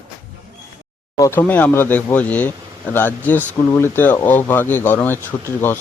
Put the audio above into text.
প্রথমে আমরা দেখব যে রাজ্যের স্কুলগুলিতে অভাগে গরমের ছুটির।